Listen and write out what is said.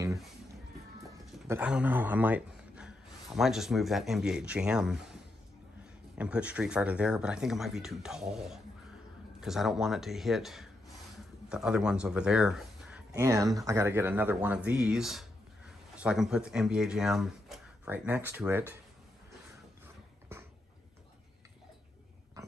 But I don't know, I might just move that NBA Jam and put Street Fighter there, but I think it might be too tall because I don't want it to hit the other ones over there. And I got to get another one of these so I can put the NBA Jam right next to it.